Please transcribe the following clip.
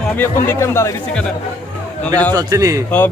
আমি এখন দেখলাম দাঁড়াই গেছি কেন। ভিডিও চলছে নি?